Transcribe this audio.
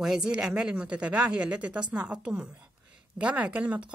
وهذه الآمال المتتابعة هي التي تصنع الطموح. جمع كلمة.